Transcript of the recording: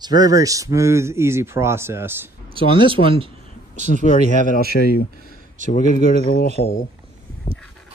It's very, very smooth, easy process. So on this one, since we already have it, I'll show you. So we're going to go to the little hole.